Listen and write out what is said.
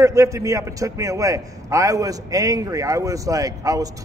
Lifted me up and took me away. I was angry. I was